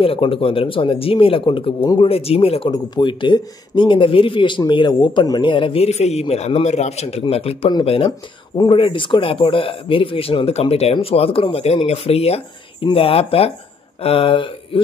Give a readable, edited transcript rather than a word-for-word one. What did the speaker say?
அக்கௌண்ட்டுக்கு வந்துடும். ஸோ அந்த ஜிமெயில் அக்கௌண்ட்டுக்கு, உங்களுடைய ஜிமெயில் அக்கௌண்ட்டுக்கு போயிட்டு நீங்கள் இந்த வெரிஃபிகேஷன் மெயிலை ஓப்பன் பண்ணி அதில் வெரிஃபை இமெயில் அந்த மாதிரி ஒரு ஆப்ஷன் இருக்குது. நான் கிளிக் பண்ணி பார்த்தீங்கன்னா உங்களுடைய டிஸ்கார்ட் ஆப்போட வெரிஃபிகேஷன் வந்து கம்ப்ளீட் ஆகிடும். ஸோ அதுக்கப்புறம் பார்த்தீங்கன்னா நீங்கள் ஃப்ரீயாக இந்த ஆப்பை யூஸ்